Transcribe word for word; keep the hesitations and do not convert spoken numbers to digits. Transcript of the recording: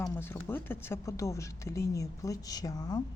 Вами зробити, це подовжити лінію плеча.